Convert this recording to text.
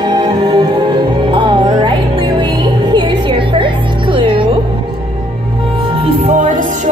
All right, Louie, here's your first clue. Before the